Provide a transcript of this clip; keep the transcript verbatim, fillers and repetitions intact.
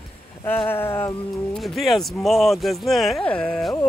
Ah, ver as modas, né? É,